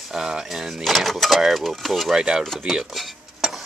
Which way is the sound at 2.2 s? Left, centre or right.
Centre.